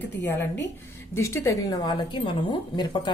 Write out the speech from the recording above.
తీయాలండి. దిష్టి తగిలిన వాళ్ళకి మనము మిరపకాయ.